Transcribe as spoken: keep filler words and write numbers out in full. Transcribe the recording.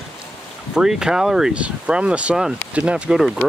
Free calories from the sun. Didn't have to go to a grocery.